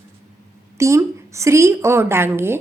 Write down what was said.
3. Shri a. Dange.